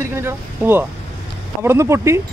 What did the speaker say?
ഉവ്വ, അവിടെ നിന്ന് പൊട്ടി.